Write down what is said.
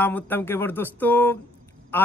उत्तम केवट। दोस्तों,